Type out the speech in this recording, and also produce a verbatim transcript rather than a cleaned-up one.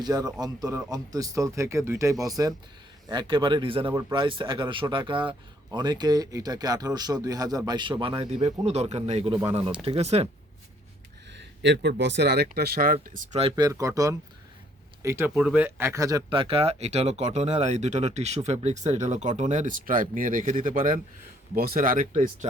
কলিজার অন্তরের অন্তঃস্থল থেকে দুইটাই বসের, একেবারে রিজনেবল প্রাইস এগারোশো টাকা। অনেকে এটাকে আঠারোশো, দুই হাজার, বাইশশো বানায় দিবে, কোনো দরকার নেই এগুলো বানানোর, ঠিক আছে? এরপর বসের আরেকটা শার্ট, স্ট্রাইপের কটন, এটা পড়বে এক হাজার টাকা। এটা হলো কটনের, আর এই দুটো হলো টিস্যু ফেব্রিক্সের, এটা হলো কটনের স্ট্রাইপ, নিয়ে রেখে দিতে পারেন। বসের আরেকটা স্ট্রাইপ।